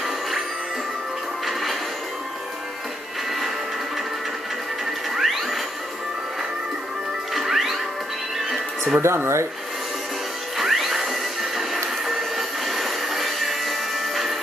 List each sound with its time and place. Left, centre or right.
1.4 s music: centre
5.1 s mechanisms: centre
7.3 s music: centre
9.0 s speech: right
10.6 s music: centre